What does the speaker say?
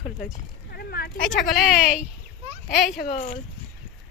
ভালো লাগছে। এই ছাগল, এই এই ছাগল।